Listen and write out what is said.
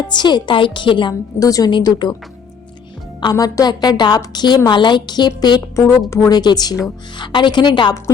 যাচ্ছে, তাই খেলাম দুজনে দুটো। আমার তো একটা ডাব খেয়ে, মালাই খেয়ে পেট পুরো ভরে গেছিলো। আর এখানে ডাবগুলো।